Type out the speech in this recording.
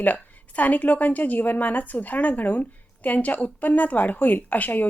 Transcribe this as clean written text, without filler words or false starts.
स्थानिक लोकांच्या जीवनमानात सुधारणा घडवून त्यांच्या उत्पन्नात वाढ होईल अशा.